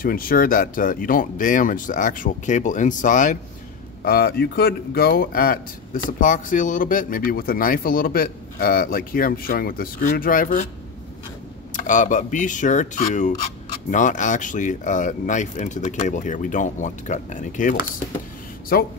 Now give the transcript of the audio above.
To ensure that you don't damage the actual cable inside, you could go at this epoxy a little bit, maybe with a knife a little bit, like here I'm showing with the screwdriver. But be sure to not actually knife into the cable here. We don't want to cut any cables. So